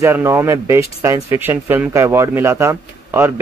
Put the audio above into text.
2009 में best science fiction film का award मिला था और।